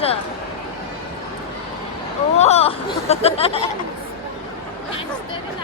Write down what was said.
ओ.